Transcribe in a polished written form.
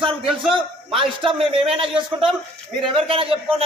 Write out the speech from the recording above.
తెలుసు, మా ఇష్టం, మేము ఏమైనా చేసుకుంటాం, మీరు ఎవరికైనా చెప్పుకోండి.